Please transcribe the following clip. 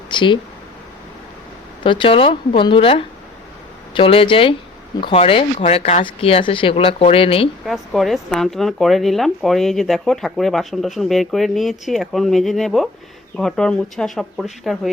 তো চলো বন্ধুরা, চলে যাই ঘরে। ঘরে কাজ কি আছে সেগুলো করে নেই। কাজ করে স্নান টান করে নিলাম, করে এই যে দেখো ঠাকুরের বাসন টাসন বের করে নিয়েছি, এখন মেজে নেব। ঘটর মুছা সব পরিষ্কার হয়ে।